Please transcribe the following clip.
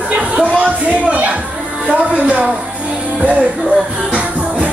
Come on, Tima. Stop it now. Yeah, girl.